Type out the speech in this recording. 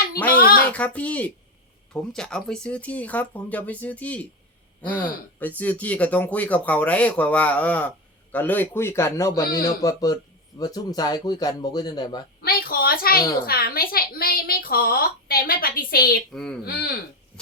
นี่ ไม่ บ ไม่ครับพี่ ผมจะเอาไปซื้อที่ครับ ผมจะไปซื้อที่ เออ ไปซื้อที่ก็ต้องคุยกับเขาได้ข่อยว่า เออ ก็เลยคุยกันเนาะบัดนี้เนาะเปิดประชุมสายคุยกันบอกว่าจังไดบ่ ไม่ขอใช่อยู่ค่ะ ไม่ใช่ไม่ขอ แต่ไม่ปฏิเสธ อืม อืม